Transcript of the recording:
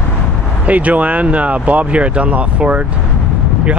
Hey Joanne, Bob here at Dunlop Ford. Your